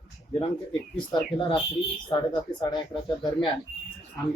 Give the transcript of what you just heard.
दिनांक 21 तारखेला रात्री 10:30 ते 11:30च्या दरम्यान.